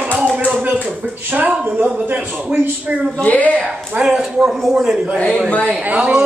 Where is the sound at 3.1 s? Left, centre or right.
Left.